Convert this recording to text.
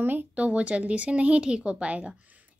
में, तो वो जल्दी से नहीं ठीक हो पाएगा।